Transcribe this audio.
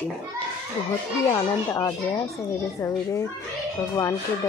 बहुत ही आनंद आ गया सवेरे सवेरे भगवान के।